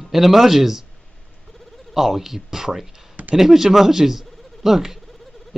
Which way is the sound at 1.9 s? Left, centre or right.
Centre.